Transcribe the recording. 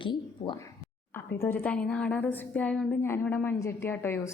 പോവാം. അപ്പോൾ ഇതൊരു തനി നാടൻ റെസിപ്പി ആയതുകൊണ്ട് ഞാനിവിടെ മൺചട്ടി ആട്ടോ യൂസ്.